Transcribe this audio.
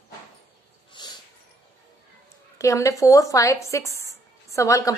कि हमने 4, 5, 6 सवाल।